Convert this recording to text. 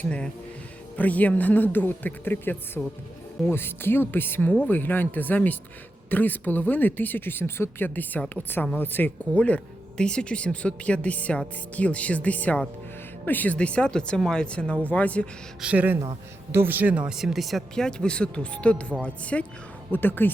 Приємно на дотик, 3500. О, стіл письмовий, гляньте, замість 3,5 1750. От саме оцей колір 1750, стіл 60. Ну, 60, оце мається на увазі ширина. Довжина 75, висоту 120. Отакий.